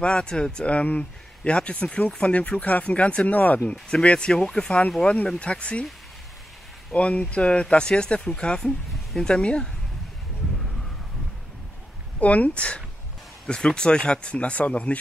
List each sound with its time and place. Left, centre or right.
0.0 s speech: centre
3.7 s speech: left
6.9 s speech: left
8.5 s speech: centre
12.2 s speech: left